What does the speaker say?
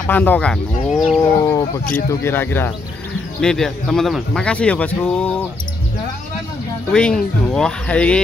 Pantokan. Oh, begitu kira-kira. Ini dia, teman-teman. Makasih ya, bosku. Twing. Wah, ini.